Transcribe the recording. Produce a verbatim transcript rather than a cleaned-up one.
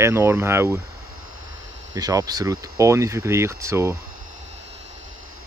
Enorm hell. Ist absolut ohne Vergleich zu.